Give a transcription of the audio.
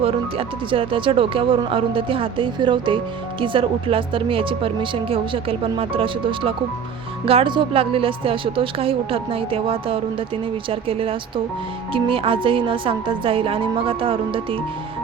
वरून ती आता त्याच्या डोक्यावरून अरुंधती हातही फिरवते की जर उठलास तर मी याची परमिशन घेऊ शकेल. पण मात्र आशुतोषला खूप गाढ झोप लागलेली असते. आशुतोष काही उठत नाही. तेव्हा आता अरुंधतीने विचार केलेला असतो की मी आजही न सांगताच जाईल. आणि मग आता अरुंधती.